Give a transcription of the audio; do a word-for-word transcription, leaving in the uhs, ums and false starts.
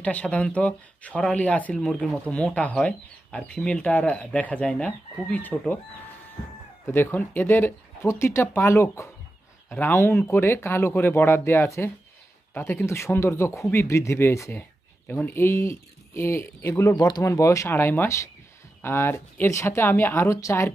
এটা সাধারণত সরালি আসিল মুরগির মতো মোটা হয়, আর ফিমেলটার দেখা যায় না, খুবই ছোট। তো দেখুন এদের প্রতিটা পালক রাউন্ড করে কালো করে বর্ডার দেওয়া আছে, তাতে কিন্তু সৌন্দর্য খুবই বৃদ্ধি পেয়েছে। দেখুন এই এগুলোর বর্তমান বয়স আড়াই মাস। আর এর সাথে আমি আরও চার।